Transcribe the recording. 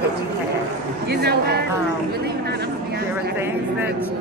You know what? Believe it or not, I'm gonna be honest. There are things that